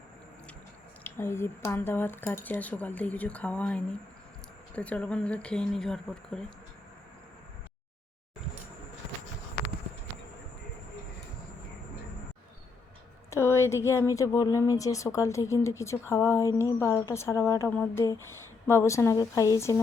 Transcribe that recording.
আর এই যে পান্তা ভাত খাচ্ছি, আর সকাল থেকে কিছু খাওয়া হয়নি। তো চলো বন্ধুরা, খেয়ে নিই ঝটপট করে। তো এদিকে আমি তো বললামই যে সকাল থেকে কিন্তু কিছু খাওয়া হয়নি। 12টা 12:30টার মধ্যে বাবুসোনাকে খাইয়েছিলাম।